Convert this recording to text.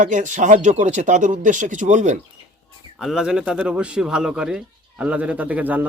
সাহায্য করেছে তাদের উদ্দেশ্যে কিছু বলবেন? আল্লাহ যেন তাদের অবশ্যই ভালো করে, আল্লাহ যেন তাদেরকে জান্নাত।